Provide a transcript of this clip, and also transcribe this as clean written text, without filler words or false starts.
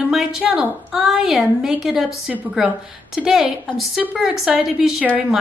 My channel. I am Make It Up Supergirl. Today, I'm super excited to be sharing my